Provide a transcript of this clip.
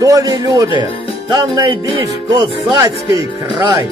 Люди, там найбільш козацький край.